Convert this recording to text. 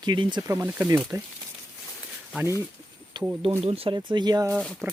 किडींचं प्रमाण कमी होतं आहे आणि दोन दोन सऱ्याचं या.